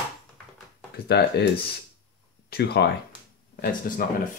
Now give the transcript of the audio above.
because that is too high. It's just not going to